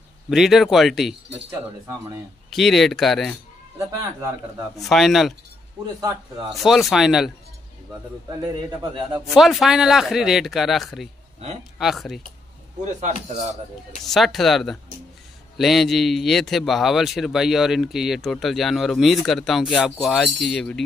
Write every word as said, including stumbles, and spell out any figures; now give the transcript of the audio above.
Breeder quality. ਬੱਚਾ ਤੁਹਾਡੇ ਸਾਹਮਣੇ ਹੈ। ਕੀ ਰੇਟ कर रहे हैं? ਇਹਦਾ ਪੈਂਹਠ ਹਜ਼ਾਰ ਕਰਦਾ ਪਿਆ। फाइनल? ਪੂਰੇ ਸੱਠ ਹਜ਼ਾਰ। Full final? ਬਾਦਰ ਪਹਿਲੇ ਰੇਟ ਆਪਾਂ ਜ਼ਿਆਦਾ। फुल फाइनल, आखिरी रेट कर, आखिरी। ਹੈ? आखिरी। ਪੂਰੇ ਸੱਠ ਹਜ਼ਾਰ ਦਾ ਦੇ। साठ हजार ਦਾ। लें जी, ये थे बहावल शेर भाई और इनके ये टोटल जानवर। उम्मीद करता हूँ कि आपको आज की ये वीडियो।